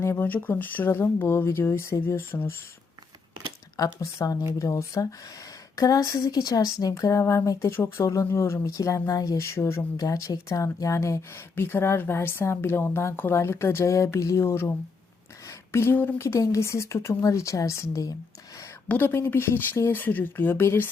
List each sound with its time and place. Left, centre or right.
0.0 s a woman's voice: left
3.8 s speech: left
9.4 s a woman's voice: left
10.0 s speech: left
11.5 s a woman's voice: left
15.4 s a sound: left
16.1 s speech: left
18.9 s speech: left